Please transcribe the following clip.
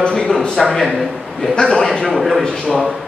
出于各种相愿的原因。但总而言之，我认为是说。